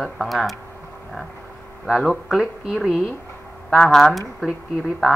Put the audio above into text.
tengah ya. Lalu klik kiri, tahan, klik kiri, tahan.